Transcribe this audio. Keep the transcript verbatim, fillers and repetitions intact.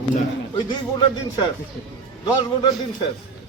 ওই দুই ভোটের দিন শেষ, দশ ভোটের দিন শেষ।